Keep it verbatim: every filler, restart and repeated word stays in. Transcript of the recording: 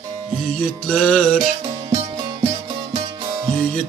Yiğitler, yiğit.